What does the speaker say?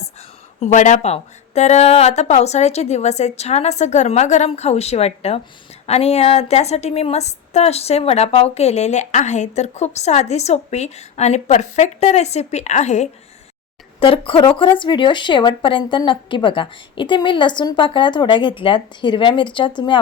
वडापाव. तर आता पावसाळ्याचे दिवस आहेत, छान असं गरमागरम खाऊशी वाटतं आणि त्यासाठी मी मस्त असे वडापाव केलेले आहे. तर खूप साधी सोपी आणि परफेक्ट रेसिपी आहे, तर खरोखरच व्हिडिओ शेवटपर्यंत नक्की बघा. इथे मी लसूण पाकळ्या थोड्या घेतल्यात, हिरव्या मिरच्या तुम्ही.